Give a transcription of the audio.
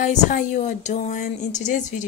Guys, how you are doing? In today's video,